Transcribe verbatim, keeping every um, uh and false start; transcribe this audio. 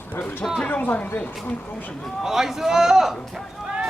저 필 영상인데 조금 조금씩 이제. 아, 나이스!